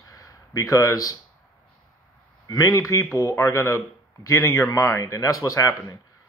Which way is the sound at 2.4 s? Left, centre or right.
Left.